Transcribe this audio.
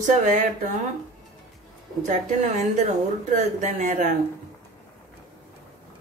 வேகட்டும், சட்டுன்னு வெந்துடும். உருட்டுறதுக்கு தான் நேரம் ஆகும்.